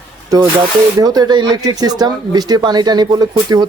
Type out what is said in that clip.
তো যাতে যেহেতু এটা ইলেকট্রিক সিস্টেম, বৃষ্টির পানি টানি পড়লে ক্ষতি হতে।